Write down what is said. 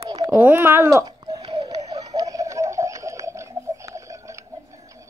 Oh my lord.